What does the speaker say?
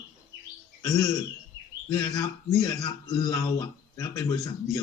เออ เนี่ยนะครับ นี่แหละครับ เราอะนะเป็นบริษัทเดียว